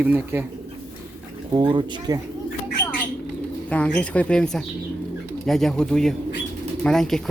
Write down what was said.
Півники, курочки. Так, десь коли подивимося, дядя годує маленьких.